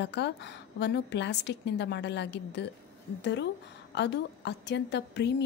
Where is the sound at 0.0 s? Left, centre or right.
Left.